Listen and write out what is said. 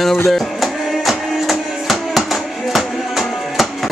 Over there.